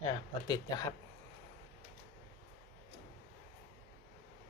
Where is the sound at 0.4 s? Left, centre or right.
Centre.